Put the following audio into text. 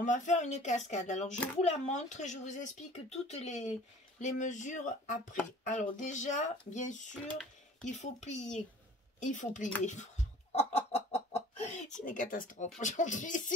On va faire une cascade. Alors, je vous la montre et je vous explique toutes les mesures après. Alors, déjà, bien sûr, il faut plier. Il faut plier. C'est une catastrophe aujourd'hui.